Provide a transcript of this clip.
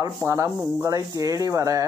பணம் உங்களை தேடி வர.